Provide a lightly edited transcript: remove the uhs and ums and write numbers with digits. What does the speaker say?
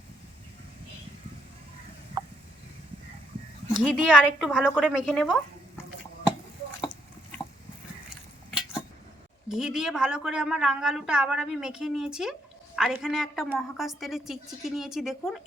ঘি দিয়ে আর একটু ভালো করে মেখে নেব। ঘি দিয়ে ভালো করে আমার রাঙালুটা আবার আমি মেখে নিয়েছি। আর এখানে একটা মহাকাশ তেলে চিকচিকি নিয়েছি, দেখুন।